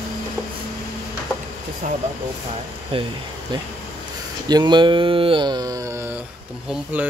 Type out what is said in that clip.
គេសើដោះដូរផែ ហេនេះយើងមើលទំហំភ្លើង។